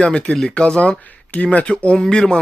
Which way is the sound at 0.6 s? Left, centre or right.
Left.